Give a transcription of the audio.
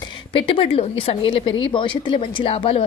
పెట్టుబడులు ఈ సమయంలో పెరిగి భవిష్యత్తులో మంచి లాభాలు.